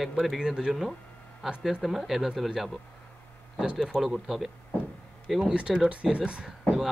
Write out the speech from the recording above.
একবারে বিগিনারদের জন্য, আস্তে আস্তে আমরা অ্যাডভান্স লেভেলে যাবো, জাস্ট ফলো করতে হবে। এবং style.css এবং।